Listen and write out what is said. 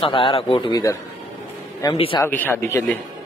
आया कोट भी इधर MD साहब की शादी के लिए।